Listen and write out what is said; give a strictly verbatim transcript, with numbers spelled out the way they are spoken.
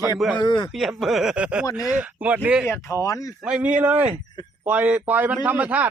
จ็บมือ เจ็บมือ งวดนี้ งวดนี้ ขี้เกียจถอน ไม่มีเลย ปล่อยปล่อยมันธรรมชาติ